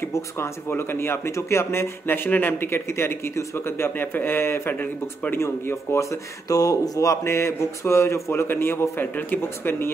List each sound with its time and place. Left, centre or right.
0.0 s speech: left
5.9 s speech: left